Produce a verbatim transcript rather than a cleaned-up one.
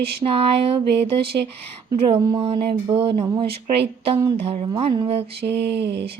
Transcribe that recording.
কৃষ্ণায় বেদসে ব্রহ্মণেভ্যো নমস্কৃত্যং ধর্মাन् বক্ষ্যে।